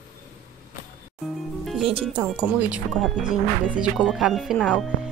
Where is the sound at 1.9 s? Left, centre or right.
Right.